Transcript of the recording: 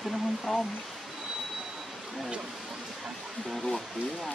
ទៅក្នុងក្រមរស់ទី។